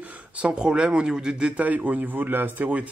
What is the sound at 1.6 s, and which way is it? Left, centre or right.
Speech, right.